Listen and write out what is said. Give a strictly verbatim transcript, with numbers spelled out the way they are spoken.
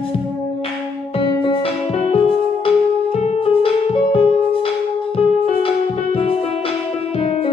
(no speech)